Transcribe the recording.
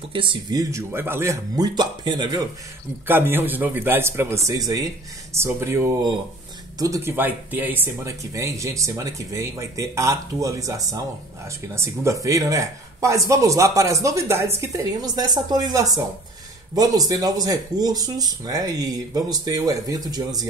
Porque esse vídeo vai valer muito a pena, viu? Um caminhão de novidades para vocês aí sobre tudo que vai ter aí semana que vem. Gente, semana que vem vai ter atualização, acho que na segunda-feira, né? Mas vamos lá para as novidades que teremos nessa atualização. Vamos ter novos recursos, né? E vamos ter o evento de 11